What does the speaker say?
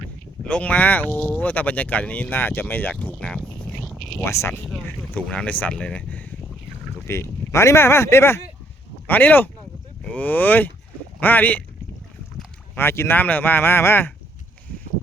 ลงมาโอ้ถ้าบรรยากาศอย่างนี้น่าจะไม่อยากถูกน้ำ หัวสั่น ถูกน้ำได้สั่นเลยนะ ดูพี่มานี่มามาพี่มา มานี่เร็วโอ้ย มาพี่ มากินน้ำเลยมามามา